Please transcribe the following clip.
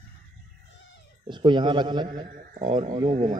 इसको यहाँ रख लें और यूँ घुमाएं।